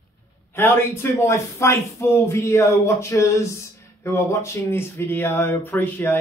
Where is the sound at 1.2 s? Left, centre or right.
Left.